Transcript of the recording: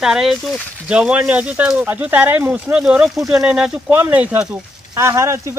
તારે હજુ જવાની, હજુ તારા મૂછનો દોરો ફૂટ્યો નહીં, હજુ કોમ નહીં થતું. આ હારા.